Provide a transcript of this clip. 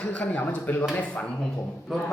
คือคันนี้มันจะเป็นรถในฝันของผมรถ